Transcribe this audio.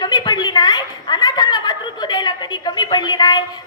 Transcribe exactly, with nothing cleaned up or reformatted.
कमी पडली नाही, अनाथांना मातृत्व द्यायला कधी कमी पडली नाही.